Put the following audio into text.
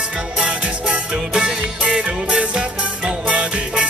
Молодец, любит.